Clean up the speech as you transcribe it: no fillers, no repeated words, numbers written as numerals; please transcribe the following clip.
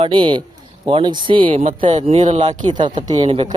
ಮಾಡಿ ಒಣಗಿಸಿ ಮತ್ತೆ ನೀರಲ್ಲಿ ಹಾಕಿ ಈ ಥರ ತಟ್ಟಿ ಎಣಿಬೇಕಾ?